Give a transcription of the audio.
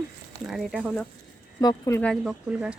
আর এটা হলো বকফুল গাছ, বকফুল গাছ।